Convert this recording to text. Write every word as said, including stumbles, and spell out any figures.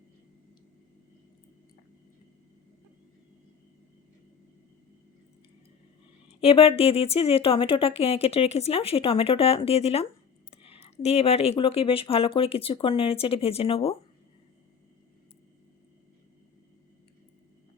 এবার দিয়ে দিচ্ছি যে টমেটোটা কেটে রেখেছিলাম সেই টমেটোটা দিয়ে দিলাম। দিয়ে এবার এগুলোকে বেশ ভালো করে কিছুক্ষণ নেড়েচেড়ে ভেজে নেব।